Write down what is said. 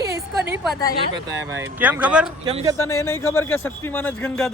इसको नहीं पता यार. नहीं पता है भाई. કેમ ખબર? કેમ કે તને એ નહીં ખબર કે શક્તિમાન જ ગંગાધર.